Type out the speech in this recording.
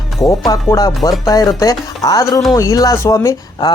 ಕೋಪ ಕೂಡ ಬರ್ತಾ ಇರುತ್ತೆ. ಆದ್ರೂ ಇಲ್ಲ ಸ್ವಾಮಿ.